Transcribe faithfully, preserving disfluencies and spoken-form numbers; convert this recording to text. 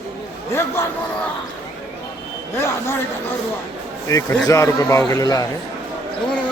एक बार बोलो. हे हजार, एक हजार रुपये. एक हजार रुपये भाव गेलेला आहे.